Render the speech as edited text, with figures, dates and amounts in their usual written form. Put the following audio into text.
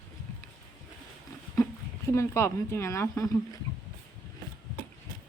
คือมันกรอบจริงๆอะเนาะ